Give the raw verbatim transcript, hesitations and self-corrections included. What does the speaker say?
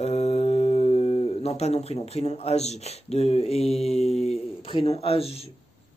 Euh, non, pas nom, prénom, prénom, âge de, et prénom, âge.